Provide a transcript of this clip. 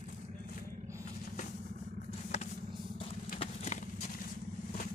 (no speech)